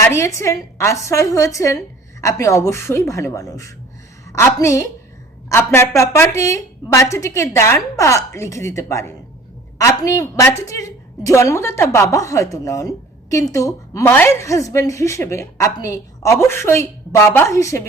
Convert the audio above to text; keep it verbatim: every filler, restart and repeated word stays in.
দাঁড়িয়েছেন, আশ্রয় হয়েছেন, আপনি অবশ্যই ভালো মানুষ। আপনি আপনার প্রপার্টি বাচ্চাটিকে দান বা লিখে দিতে পারেন। আপনি বাচ্চাটির জন্মদাতা বাবা হয়তো নন, কিন্তু মায়ের হাজব্যান্ড হিসেবে আপনি অবশ্যই বাবা হিসেবে।